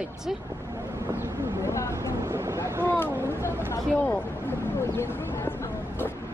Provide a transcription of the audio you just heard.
있지? 아, 귀여워.